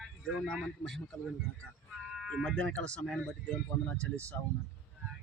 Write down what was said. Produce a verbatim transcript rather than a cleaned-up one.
దేవుని నామానికి మహిమ కలుగును గాక. ఈ మధ్యాహ్న కాల సమయాన్ని బట్టి దేవునికి వందనాలు చెల్లిస్తా ఉన్నాను.